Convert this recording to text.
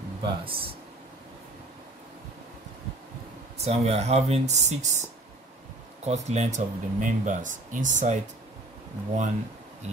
bars. So we are having 6 cut length of the main bars inside one.